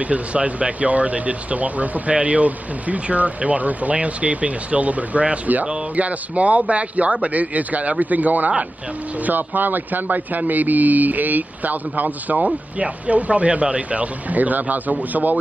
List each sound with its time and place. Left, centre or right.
0.0 s speech: right